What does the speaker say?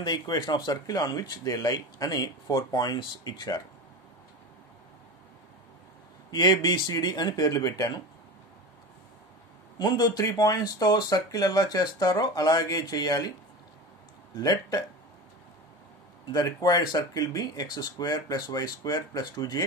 The equation of circle on which they lie అని 4 points ఇచ్చారు. ABCD అని పేర్లు పెట్టాను. ముందు 3 పాయింట్స్తో సర్కిల్ ఎలా చేస్తారో అలాగే చేయాలి. Let the required circle be x square plus y square plus 2gx.